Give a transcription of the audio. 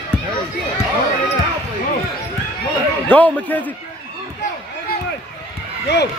Go, Mackenzie. Go.